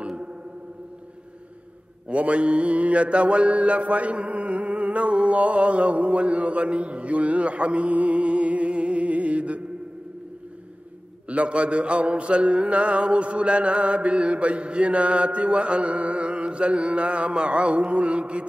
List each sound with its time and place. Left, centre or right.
0.0 s a sound: right
2.0 s mantra: right
11.2 s mantra: right